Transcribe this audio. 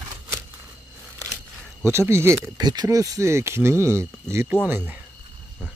어차피 이게 배출호스의 기능이 이게 또 하나 있네.